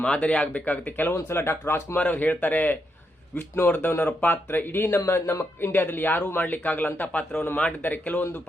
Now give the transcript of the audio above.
ಮಾದರಿ ಆಗಬೇಕಾಗುತ್ತೆ. ಕೆಲವೊಂದು ಸಲ ಡಾಕ್ಟರ್ ರಾಜ್ಕುಮಾರ್ ಅವರು ಹೇಳ್ತಾರೆ, ವಿಷ್ಣುವರ್ಧನ್ ಅವರ ಪಾತ್ರ ಇಡೀ ನಮ್ಮ ನಮ್ಮ ಇಂಡಿಯಾದಲ್ಲಿ ಯಾರೂ ಮಾಡ್ಲಿಕ್ಕಾಗಲ್ಲ ಅಂತ ಪಾತ್ರವನ್ನು ಮಾಡಿದ್ದಾರೆ. ಕೆಲವೊಂದು.